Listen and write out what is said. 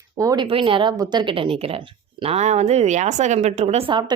ஓடி போய் நேராக புத்தர்கிட்ட நிற்கிறார். நான் வந்து யாசகம் பெற்று கூட சாப்பிட்டு.